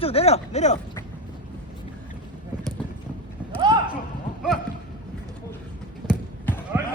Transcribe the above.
쭉 내려 내려.